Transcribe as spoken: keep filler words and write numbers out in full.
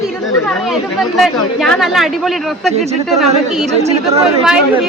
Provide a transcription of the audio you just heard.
ഇരുന്ന് പറയാം. ഇതിപ്പോ എന്താ, ഞാൻ നല്ല അടിപൊളി ഡ്രസ്സൊക്കെ ഇട്ടിട്ട് നമുക്ക് ഇരുന്ന് ഇതിപ്പോ ഒരുമാതിരി.